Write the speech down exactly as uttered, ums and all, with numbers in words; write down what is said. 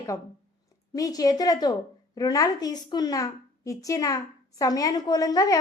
మీ చేతులతో రుణాలు తీసుకున్న, ఇచ్చిన సమయానుకూలంగా.